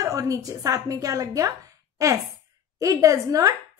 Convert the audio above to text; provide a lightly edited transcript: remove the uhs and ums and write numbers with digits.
और नीचे साथ में क्या लग गया? S. It does not.